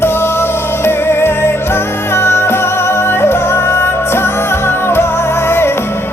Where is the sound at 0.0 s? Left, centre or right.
Left.